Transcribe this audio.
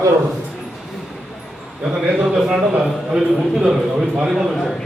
ಎಲ್ಲ ನೇತೃತ್ವ ಕಾಣಲ್ಲ, ಅವಿಗೆ ಗೊತ್ತಿದ್ದಾರೆ, ಅವಿಗೆ ಭಾರಿ ವಿಷಯ.